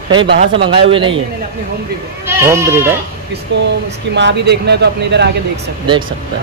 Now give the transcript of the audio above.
कहीं बाहर से मंगाए हुए नहीं है? नहीं, अपनी होम ब्रीड है। होम ब्रीड है। इसको इसकी माँ भी देखना है तो अपने इधर आके देख सकते हैं। देख सकते हैं।